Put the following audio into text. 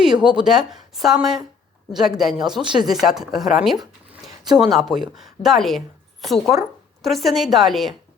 Його буде саме Jack Daniel's. Тут 60 грамів цього напою. Далі цукор тростяний, далі.